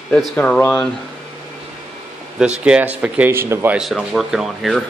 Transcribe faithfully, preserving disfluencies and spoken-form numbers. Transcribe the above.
That's gonna run this gasification device that I'm working on here.